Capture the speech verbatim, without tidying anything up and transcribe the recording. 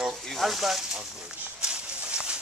Albert. Albert.